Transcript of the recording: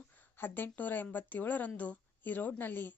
1887ರಂದು ಈರೋಡ್ನಲ್ಲಿ.